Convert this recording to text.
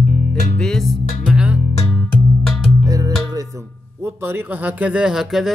ال bass مع ال rhythm، والطريقة هكذا هكذا.